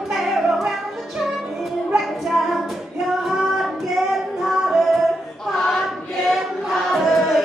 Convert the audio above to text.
Camaro round the track in record time. Your heart getting hotter, heart getting hotter.